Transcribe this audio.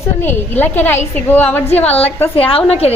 শুনি ইলা কেন আইছে গো, আমার যে ভালো লাগতাছে, আও না কেরে।